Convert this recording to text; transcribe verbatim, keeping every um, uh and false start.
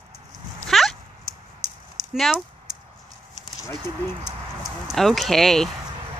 Huh? No? Like it, Bean? Okay.